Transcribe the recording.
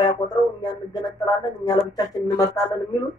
ቆጥረው እኛ እንገነጠላለን፣ እኛ ለብቻችን እንመርጣለን የሚሉት።